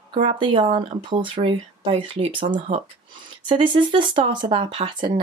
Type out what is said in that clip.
Grab the yarn and pull through both loops on the hook. So this is the start of our pattern.